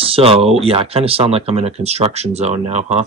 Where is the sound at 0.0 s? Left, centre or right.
Centre.